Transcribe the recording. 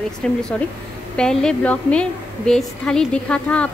Extremely sorry, पहले blog में veg थाली दिखा था।